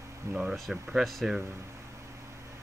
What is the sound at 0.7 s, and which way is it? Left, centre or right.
Speech, centre.